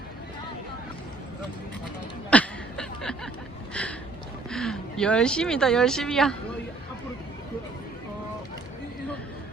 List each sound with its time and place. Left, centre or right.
2.3 s chuckle: centre
3.8 s a sound: centre
4.5 s speech: centre